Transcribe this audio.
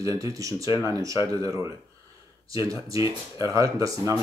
Dendritischen Zellen eine entscheidende Rolle. Sie erhalten das dynamische.